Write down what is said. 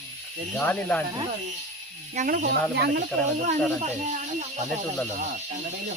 గాలి లాంటి జనాలు మనకి ఎక్కడైనా దొరుకుతారంటే పల్లెటూళ్ళలో.